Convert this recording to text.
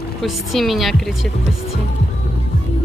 Пусти меня, кричит, пусти.